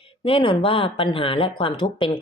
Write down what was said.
แน่นอนว่าปัญหาและความทุกข์เป็น